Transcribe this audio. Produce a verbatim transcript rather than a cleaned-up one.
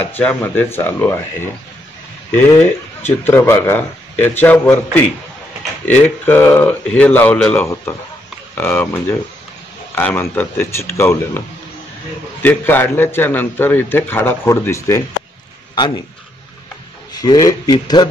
राज्यामध्ये चालू आहे. हे चित्र बघा, याच्यावरती एक हे लावलेलं होतं, म्हणजे काय म्हणतात ते चिटकवलेलं, ते काढल्याच्या नंतर इथे खाडाखोड दिसते आणि हे इथं.